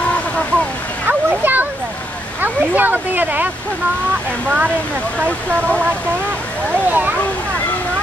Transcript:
I wish I was. You want to be an astronaut and ride in a space shuttle like that? Oh yeah.